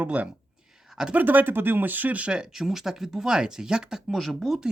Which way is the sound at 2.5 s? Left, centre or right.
Centre.